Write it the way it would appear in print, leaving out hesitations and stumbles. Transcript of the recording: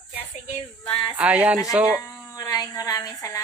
Kaya sige, Ayan, so maraming maraming salamat.